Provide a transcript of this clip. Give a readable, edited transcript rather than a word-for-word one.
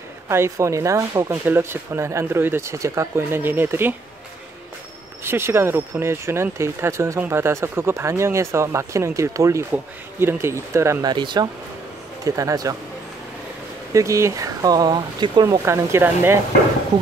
아이폰이나 혹은 갤럭시 폰은 안드로이드 체제 갖고 있는 얘네들이 실시간으로 보내주는 데이터 전송받아서 그거 반영해서 막히는 길 돌리고 이런 게 있더란 말이죠. 대단하죠. 여기 뒷골목 가는 길 안내.